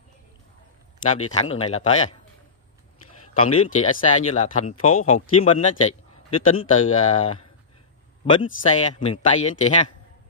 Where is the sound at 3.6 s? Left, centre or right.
Left.